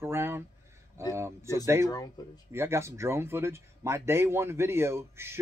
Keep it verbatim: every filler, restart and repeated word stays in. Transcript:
Around. Um, so day drone footage. Yeah, I got some drone footage. My day one video should.